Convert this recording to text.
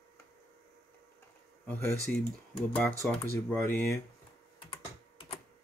Okay, see what box office it brought in.